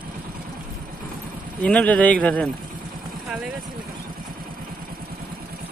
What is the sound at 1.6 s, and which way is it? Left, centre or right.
Speech, centre.